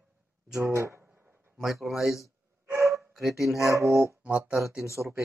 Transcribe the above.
जो micronised creatine है वो मात्र 300 रुपये।